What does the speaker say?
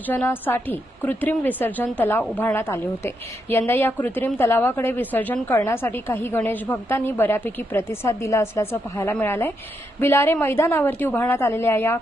विसर्जनासाठी कृत्रिम विसर्जन तलाव उभारण्यात आले होते. यंदा या कृत्रिम तलावाकडे विसर्जन करण्यासाठी काही गणेश भक्तांनी बऱ्यापैकी प्रतिसाद दिला असल्याचं पाहायला मिळालंय. भिलारे मैदानावरती उभारण्यात आलेल्या या